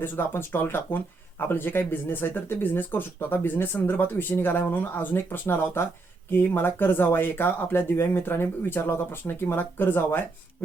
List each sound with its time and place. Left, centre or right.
0.0 s speech: left